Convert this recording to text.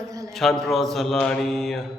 छान प्रवास झाला आणि.